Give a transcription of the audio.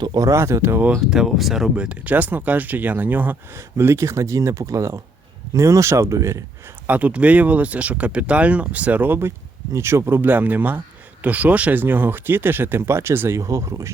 Орати, того все робити. Чесно кажучи, я на нього великих надій не покладав. Не внушав довір'я. А тут виявилося, що капітально все робить, нічого проблем нема. То що ще з нього хотіти, ще тим паче за його гроші.